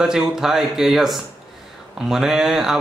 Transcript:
એવું થાય કે યસ, મને આ.